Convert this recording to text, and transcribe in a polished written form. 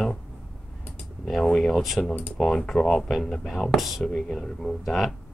Now we also not want drop and about, so we're going to remove that.